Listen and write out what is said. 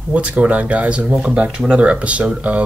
What's going on, guys, and welcome back to another episode of